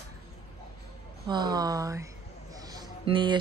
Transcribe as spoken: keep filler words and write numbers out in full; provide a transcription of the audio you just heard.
Vay. Ne.